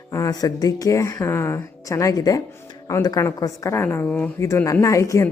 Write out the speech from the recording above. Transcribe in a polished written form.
ಸದ್ಯಕ್ಕೆ ಚೆನ್ನಾಗಿದೆ. ಆ ಒಂದು ಕಾರಣಕ್ಕೋಸ್ಕರ ನಾವು ಇದು ನನ್ನ ಆಯ್ಕೆ.